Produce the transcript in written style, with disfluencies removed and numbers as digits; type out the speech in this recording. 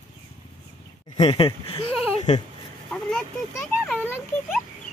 Bilang kikir.